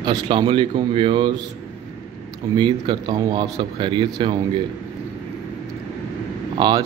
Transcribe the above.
अस्सलाम वालेकुम व्यूअर्स, उम्मीद करता हूँ आप सब खैरियत से होंगे। आज।